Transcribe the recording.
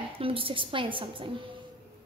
Let me just explain something.